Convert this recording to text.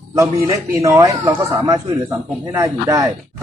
เรามีเล็กมีน้อย เราก็สามารถช่วยเหลือสังคมให้น่าอยู่ได้